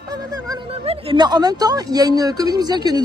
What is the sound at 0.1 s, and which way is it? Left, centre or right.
Speech, centre.